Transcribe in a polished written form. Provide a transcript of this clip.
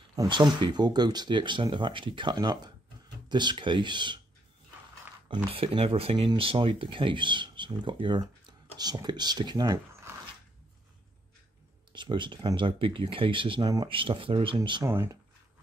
And some people go to the extent of actually cutting up this case and fitting everything inside the case. So you've got your sockets sticking out. I suppose it depends how big your case is and how much stuff there is inside.